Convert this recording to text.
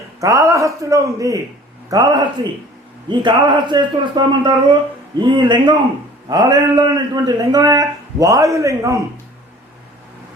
కాళహస్తిలో ఉంది. కాళహస్తి, ఈ కాళహస్తీశ్వర స్వామి అంటారు. ఈ లింగం ఆలయంలో ఉన్నటువంటి లింగమే వాయులింగం.